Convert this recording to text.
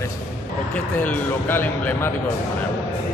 Porque este es el local emblemático de Cumanayagua.